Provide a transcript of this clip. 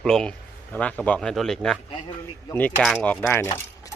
ลงใช่ไหมกระบอกไฮดรอลิกนะ ใช้ไฮดรอลิกยก นี่กลางออกได้เนี่ย